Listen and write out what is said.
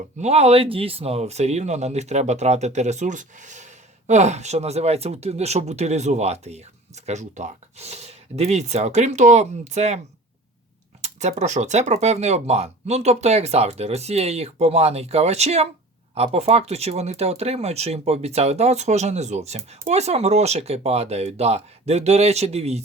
Ну, але дійсно, все рівно на них треба тратити ресурс, що називається, щоб утилізувати їх, скажу так. Дивіться, окрім того, це про що? Це про певний обман. Ну, тобто, як завжди, Росія їх поманить калачем, а по факту, чи вони те отримають, що їм пообіцяли, да, от схоже, не зовсім. Ось вам грошики падають, да. До речі, дивіться.